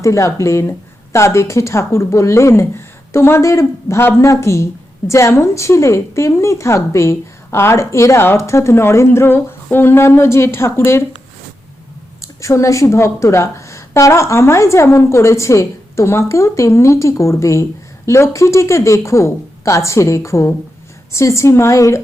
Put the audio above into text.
লাগলেন। তা দেখে ঠাকুর বললেন, তোমাদের ভাবনা কি? যেমন ছিলে তেমনি থাকবে। আর এরা অর্থাৎ নরেন্দ্র ও অন্যান্য যে ঠাকুরের সন্ন্যাসী ভক্তরা, তারা আমায় যেমন করেছে তোমাকেও তেমনিটি করবে। লক্ষ্মীটিকে দেখো, কাছে রেখো। শ্রী শ্রী মায়ের।